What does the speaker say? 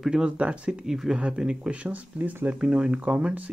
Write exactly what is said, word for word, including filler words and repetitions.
Pretty much that's it. If you have any questions, please let me know in comments.